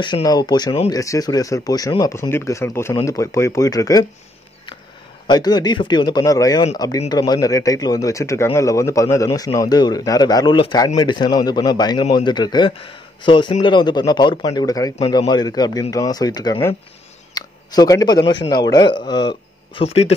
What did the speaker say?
அண்ணா போர்ஷனும் S J Surya sir போர்ஷனும் அப்புறம் Sundeep Krishnan portion வந்து போயிட்டுருக்கு. அதுக்கு D50 வந்து பார்த்தீங்கன்னா ரயான் அப்படின்ற மாதிரி நிறைய டைட்டில் வந்து வச்சுட்டு இருக்காங்க. அதில் வந்து பார்த்தீங்கன்னா தனுஷ் அண்ணா வந்து ஒரு நிறைய வேற உள்ள ஃபேன்மேட் டிசைன்லாம் வந்து பார்த்தீங்கன்னா பயங்கரமாக வந்துட்டு இருக்கு. ஸோ சிமிலராக வந்து பார்த்தீங்கன்னா பவர் பாண்டி கூட கனெக்ட் பண்ணுற மாதிரி இருக்குது அப்படின்றலாம் சொல்லிட்டு இருக்காங்க. ஸோ கண்டிப்பாக தனுஷ் அண்ணாவோட 50th.